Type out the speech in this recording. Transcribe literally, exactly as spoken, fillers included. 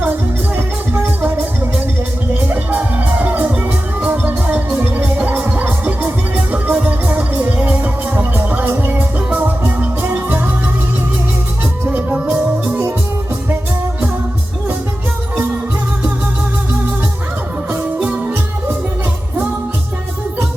ช่วยรับฟังว่ารักยังแจ่มเจ๋ง นี่คือเสียงของประธานเองนี่คือเสียงของประธานเองกับบอกไปเลยบอกรักแค่ใจ ช่วยประมือให้แม่งามคำเพื่อเป็นกำลังใจ เป็นอย่างนั้นแม่แม่ทองจะสุข